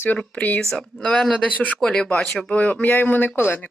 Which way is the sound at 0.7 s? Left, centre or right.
Centre.